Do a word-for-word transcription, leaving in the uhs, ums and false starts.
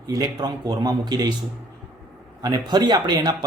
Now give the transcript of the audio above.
Electron કોરમાં મૂકી દઈશું અને ફરી આપણે એના.